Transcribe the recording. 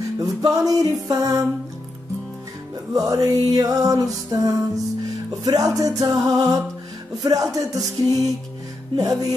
Med vårt barn i din famn. Men var är jag någonstans? Och för allt detta hat och för allt detta skrik. När vi